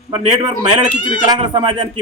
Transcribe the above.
మరి నేటి వరకు మహిళలకు ఇచ్చి వికలాంగుల సమాజానికి.